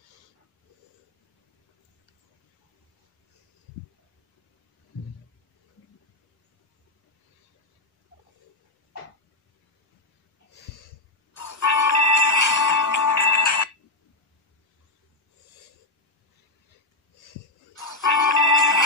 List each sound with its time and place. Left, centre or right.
10.5 s snort: left
11.3 s music: left
17.2 s music: left